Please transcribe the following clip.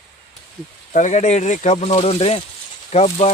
ತಳಗಡೆ ಇಡ್ರಿ, ಕಬ್ಬು ನೋಡೋಣ್ರಿ. ಕಬ್ಬ.